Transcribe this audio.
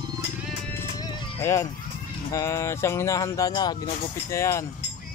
Ayan. Siyang hinahanda niya, ginugupit niya yan.